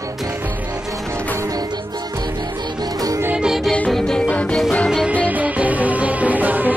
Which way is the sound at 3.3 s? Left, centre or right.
Centre.